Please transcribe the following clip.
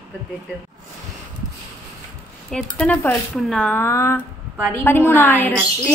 38. எத்தனை பருப்புனா 13,000.